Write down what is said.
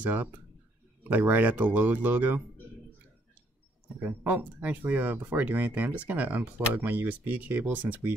Up, like right at the Load logo. Okay. Well, actually, before I do anything, I'm just gonna unplug my USB cable since we